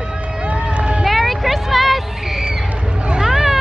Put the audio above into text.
Merry Christmas! Hi!